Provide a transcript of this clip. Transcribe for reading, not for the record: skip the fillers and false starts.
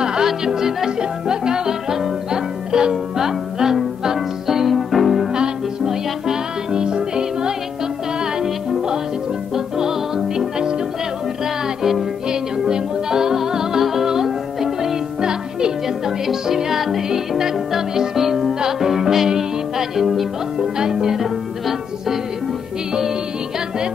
A dziewczyna się spłakała raz, dwa, raz, dwa, raz, dwa, trzy. Haniś moja Haniś, ty moje kochanie, pożycz mi 100 złotych na ślubne ubranie. Pieniądze mu dała, on spekulista, idzie sobie w światy i tak sobie śwista. Hej, panienki, posłuchajcie, raz, dwa, trzy. I gazeta.